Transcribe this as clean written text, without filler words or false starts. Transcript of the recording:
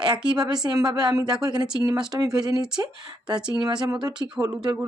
একইভাবে সেমভাবে আমি দেখো এখানে চিংড়ি মাছটা আমি ভেজে নিচ্ছি। তা চিংড়ি মাছের মতো ঠিক হলুদের গুঁড়ো।